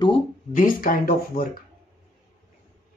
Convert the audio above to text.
To this kind of work.